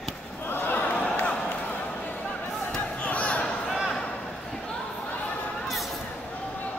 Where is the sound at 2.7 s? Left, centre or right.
Left.